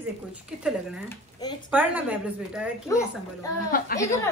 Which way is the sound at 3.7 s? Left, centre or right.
Left.